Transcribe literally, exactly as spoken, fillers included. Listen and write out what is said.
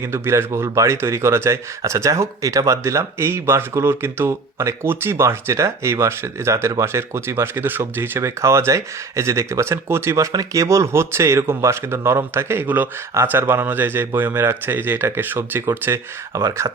কিন্তু বিলাসবহুল বাড়ি তৈরি করা যায়। আচ্ছা, যাই হোক, এটা বাদ দিলাম। এই বাঁশগুলোর কিন্তু মানে কচি বাঁশ যেটা, এই বাঁশ জাতের বাঁশের কচি বাঁশ কিন্তু সবজি হিসেবে খাওয়া যায়। এই যে দেখতে পাচ্ছেন কচি বাঁশ মানে কেবল হচ্ছে এরকম বাঁশ কিন্তু নরম থাকে, এগুলো আচার বানানো যায়। যে বয়মে রাখছে, এই যে এটাকে সবজি করছে, আবার খাচ্ছে।